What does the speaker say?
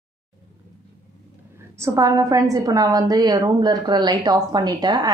So பாருங்கள் friends, இப்போ நான் வந்து என் ரூமில் இருக்கிற லைட் ஆஃப் பண்ணிட்டேன்.